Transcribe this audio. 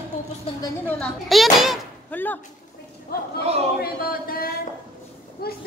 Pupus ng ganyan, wala. Ayan, ayan. Hala. Oh, sorry about that. Who's